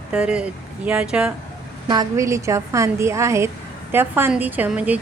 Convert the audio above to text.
तर या ज्या नागवेलीच्या फांदी आहेत त्या फांदीच्या म्हणजे.